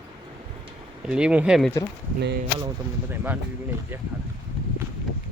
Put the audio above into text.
એટલે એવું હે મિત્રો. ને હાલો, હું તમને બધા માંડવી વીણી દેખાડે.